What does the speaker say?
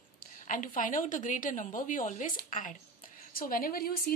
And to find out the greater number, we always add. So whenever you see